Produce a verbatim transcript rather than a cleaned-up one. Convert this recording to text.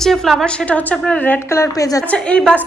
যে ফ্লাওয়ার সেটা হচ্ছে আপনারা রেড কালার পেয়ে যাচ্ছে। এই।